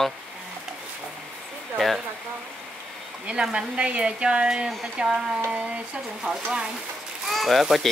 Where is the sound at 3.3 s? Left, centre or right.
Right.